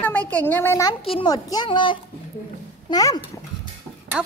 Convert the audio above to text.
ทำไมเก่งจังเลยน้ำกินหมดเกลี้ยงเลย น้ำเอา